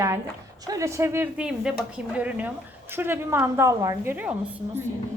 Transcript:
Geldi. Şöyle çevirdiğimde bakayım görünüyor mu? Şurada bir mandal var, görüyor musunuz?